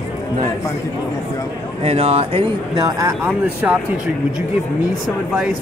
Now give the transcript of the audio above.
Nice. Find people to help you out. And now I'm the shop teacher. Would you give me some advice?